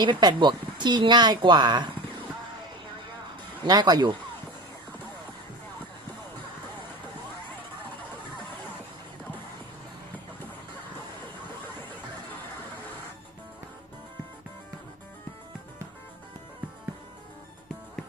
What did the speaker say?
นี่เป็น8บวกที่ง่ายกว่า ง่ายกว่าอยู่